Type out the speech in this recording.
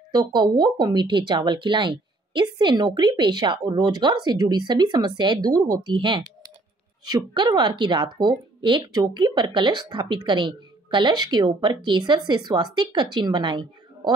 तो कौवों को मीठे चावल खिलाएं। इससे नौकरी पेशा और रोजगार से जुड़ी सभी समस्याएं दूर होती हैं। शुक्रवार की रात को एक चौकी पर कलश स्थापित करें। कलश के ऊपर केसर से स्वास्तिक का चिन्ह बनाएं। और